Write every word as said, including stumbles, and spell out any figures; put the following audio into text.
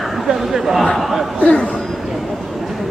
你站在这边。